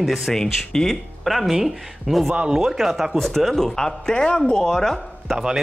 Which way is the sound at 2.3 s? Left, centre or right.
Right.